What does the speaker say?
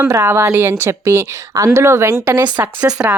రావాలి అని చెప్పి, అందులో వెంటనే సక్సెస్.